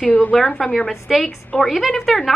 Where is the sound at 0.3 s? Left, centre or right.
Centre.